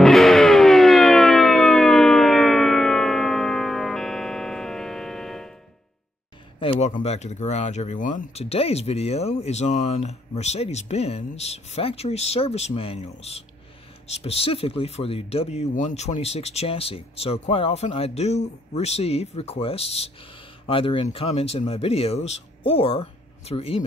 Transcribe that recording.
Hey, welcome back to the garage, everyone. Today's video is on Mercedes-Benz factory service manuals, specifically for the W126 chassis. So quite often I do receive requests either in comments in my videos or through email.